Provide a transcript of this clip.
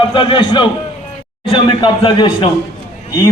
కబ్జా చేసినావు, దేశంని కబ్జా చేసినావు. ఈ